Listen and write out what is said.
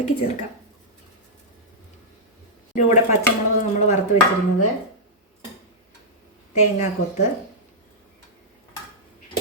ചേർക്കാം. ഇതിന്റെ കൂടെ പച്ചമുളക് നമ്മൾ വറുത്ത് വെച്ചിരുന്നത്, തേങ്ങാക്കൊത്ത്.